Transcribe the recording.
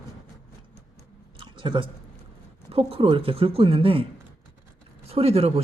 제가 포크로 이렇게 긁고 있는데 소리 들어보시면.